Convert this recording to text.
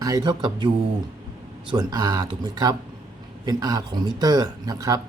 I เท่ากับ U ส่วน R ถูกไหมครับ เป็น R ของมิเตอร์นะครับ